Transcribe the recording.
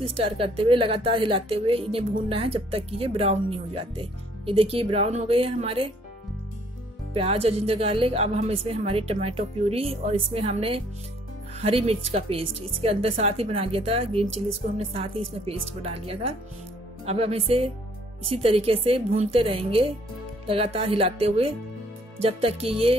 Stir करते हुए लगातार हिलाते हुए इन्हें भूनना है जब तक कि ये ब्राउन नहीं हो जाते। ये देखिए ब्राउन हो गए हैं हमारे प्याज और जिंजर गार्लिक। अब हम इसमें हमारी टमाटो प्यूरी और इसमें हमने हरी मिर्च का पेस्ट इसके अंदर साथ ही बना लिया था। ग्रीन चिलीज को हमने साथ ही इसमें पेस्ट बना लिया था। अब हम इसे इसी तरीके से भूनते रहेंगे लगातार हिलाते हुए जब तक कि ये